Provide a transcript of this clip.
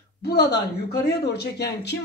Buradan yukarıya doğru çeken kim?